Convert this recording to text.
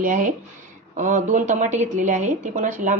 आहे. 2 टमाटे घेतलेले आहे, ते पण असे लांब.